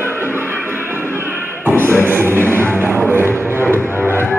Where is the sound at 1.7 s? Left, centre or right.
Right.